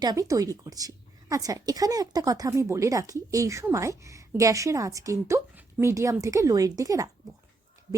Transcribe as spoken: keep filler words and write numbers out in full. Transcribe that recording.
আমি তৈরি করছি। আচ্ছা, এখানে একটা কথা আমি বলে রাখি, এই সময় গ্যাসের আঁচ কিন্তু মিডিয়াম থেকে লোয়ের দিকে রাখবো।